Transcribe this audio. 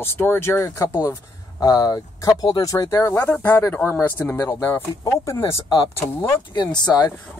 Storage area, a couple of cup holders right there, leather padded armrest in the middle. Now, if we open this up to look inside,